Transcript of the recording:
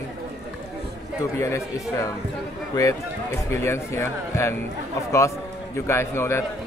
To be honest, it's a great experience here, and of course, you guys know that.